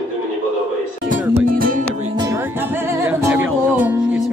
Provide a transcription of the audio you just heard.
Ти мені подобаєшся. Напевно.